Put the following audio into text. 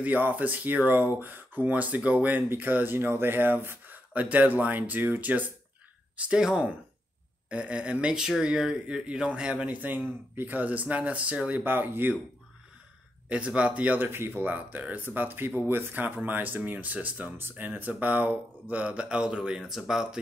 The office hero who wants to go in because, you know, they have a deadline due. Just stay home and make sure you don't have anything, because it's not necessarily about you. It's about the other people out there. It's about the people with compromised immune systems, and it's about the elderly, and it's about the